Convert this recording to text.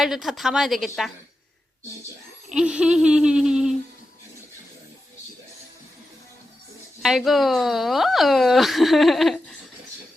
다 담아야 되겠다. 아이고.